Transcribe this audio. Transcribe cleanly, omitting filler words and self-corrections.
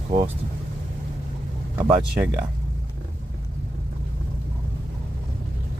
Costa. Acabar de chegar.